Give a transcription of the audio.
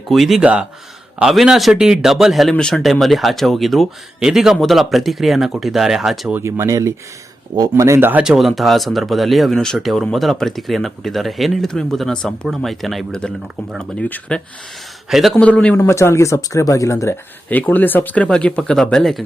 ಇದೀಗ Avinash Shetty double elimination ಟೈಮಲ್ಲಿ ಆಚೆ ಹೋಗಿದ್ರು. ಇದೀಗ ಮೊದಲ ಪ್ರತಿಕ್ರಿಯೆಯನ್ನ ಕೊಟ್ಟಿದ್ದಾರೆ. ಆಚೆ ಹೋಗಿ ಮನೆಯಿಂದ ಆಚೆ ಹೋದಂತಹ ಸಂದರ್ಭದಲ್ಲಿ ಅವಿನಾಶ್ ಶೆಟ್ಟಿ ಅವರು ಮೊದಲ ಪ್ರತಿಕ್ರಿಯೆಯನ್ನ ಕೊಟ್ಟಿದ್ದಾರೆ. ಏನ್ ಹೇಳಿದ್ರು ಎಂಬುದನ್ನು ಸಂಪೂರ್ಣ ಮಾಹಿತಿಯನ್ನು ಈ ವಿಡಿಯೋದಲ್ಲಿ ನೋಡ್ಕೊಂಡ್ ಬರೋಣ ಬನ್ನಿ ವೀಕ್ಷಕರೇ. ಇದಕ್ಕೂ ಮೊದಲು ನೀವು ನಮ್ಮ ಚಾನಲ್ಗೆ ಸಬ್ಸ್ಕ್ರೈಬ್ ಆಗಿಲ್ಲ ಅಂದ್ರೆ ಈ ಕೂಡಲೇ ಸಬ್ಸ್ಕ್ರೈಬ್ ಆಗಿ ಪಕ್ಕದ ಬೆಲ್ ಐಕನ್.